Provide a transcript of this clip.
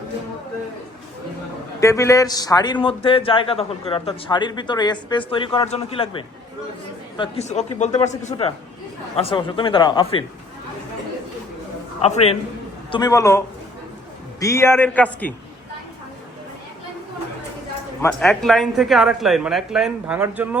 টেবিলের সারির মধ্যে জায়গা দখল করে, অর্থাৎ সারির ভিতরে স্পেস তৈরি করার জন্য কি লাগবে? তা কিছু ও কি বলতে পারছে কিছুটা? আচ্ছা বসো, তুমি দাঁড়াও। আফরিন, আফরিন তুমি বলো বিআর এর কাজ কি? এক লাইন থেকে আরেক লাইন, মানে এক লাইন ভাঙার জন্য।